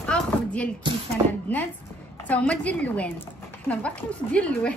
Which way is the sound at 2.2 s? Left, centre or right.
Centre.